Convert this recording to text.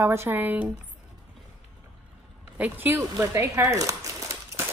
Chains. They cute, but they hurt.